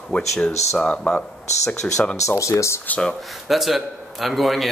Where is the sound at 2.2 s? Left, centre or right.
Left.